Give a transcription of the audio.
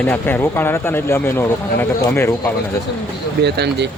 એને ત્યાં રોકાણા નતા ને એટલે અમે ન રોકાણા, નકર તો અમે રોકાવાના જ હતા. 2-3 દી.